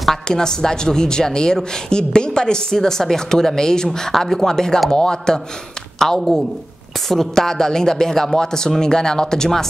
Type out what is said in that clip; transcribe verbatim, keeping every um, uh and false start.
Aqui na cidade do Rio de Janeiro, e bem parecida essa abertura mesmo, abre com a bergamota, algo frutado além da bergamota, se eu não me engano é a nota de maçã.